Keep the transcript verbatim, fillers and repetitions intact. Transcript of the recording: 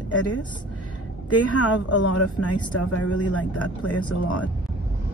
Edis. They have a lot of nice stuff. I really like that place a lot.